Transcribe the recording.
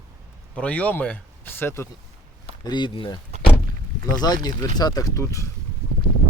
Пройоми, все тут рідне. На задніх дверцятах тут.